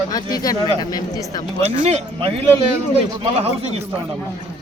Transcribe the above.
తీగండి madam, మేము తీస్తాం. ఇవన్నీ మహిళలు ఏదంటే ఇప్పుడు మళ్ళీ హౌసింగ్ ఇస్తా ఉండమ్మా.